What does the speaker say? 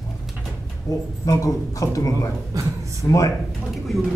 お、なんかカットがうまい。うまい。まあ、結構。